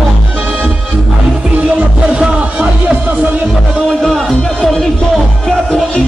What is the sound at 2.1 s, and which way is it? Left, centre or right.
Music, right.